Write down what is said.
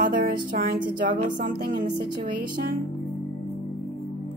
Other is trying to juggle something in a situation.